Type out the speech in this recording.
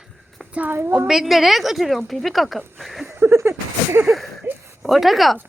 Tarla. O beni nereye götürüyorsun? Pipi kaka. Portakal.